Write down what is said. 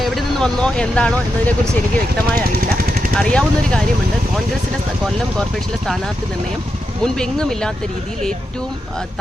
എവിടെ നിന്ന് വന്നോ എന്താണോ എന്നതിനെക്കുറിച്ച് എനിക്ക് വ്യക്തമായി അറിയില്ല. അറിയാവുന്നൊരു കാര്യമുണ്ട്, കോൺഗ്രസിൻ്റെ കൊല്ലം കോർപ്പറേഷനിലെ സ്ഥാനാർത്ഥി നിർണയം മുൻപെങ്ങുമില്ലാത്ത രീതിയിൽ ഏറ്റവും